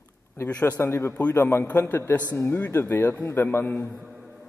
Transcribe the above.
Liebe Schwestern, liebe Brüder, man könnte dessen müde werden, wenn man